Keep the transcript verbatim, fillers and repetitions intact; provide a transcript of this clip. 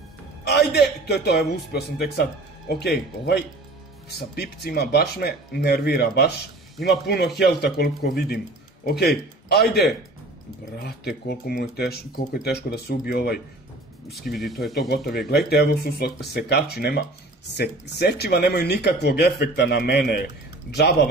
Ajde! To je to, evo, uspeo sam tek sad. Okej, ovaj sa pipcima baš me nervira, baš ima puno healtha koliko vidim. Okej, ajde! Brate, koliko mu je teško, koliko je teško da se ubije ovaj Skibidi, to je to, gotovo je. Gledajte, evo su sekači, nema, se, sečiva nemaju nikakvog efekta na mene. Džaba.